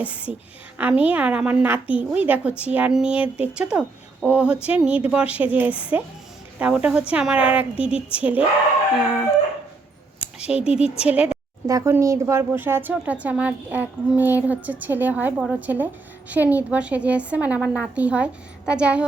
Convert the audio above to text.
এসছি আমি আর আমার নাতি। ওই দেখো চেয়ার নিয়ে দেখছো তো, ও হচ্ছে নিতবর সেজে এসছে। তা ওটা হচ্ছে আমার আর এক দিদির ছেলে, সেই দিদির ছেলে। দেখো নিতবর বসে আছে, ওটা হচ্ছে আমার এক মেয়ের হচ্ছে ছেলে হয়, বড় ছেলে, সে নিতবর সেজে এসছে, মানে আমার নাতি হয়। তা যাই হোক।